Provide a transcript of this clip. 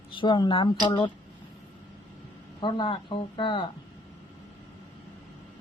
ช่วงน้ำเขาลด เพราะรากเขาก็